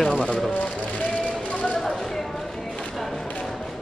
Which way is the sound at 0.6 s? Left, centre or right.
Left.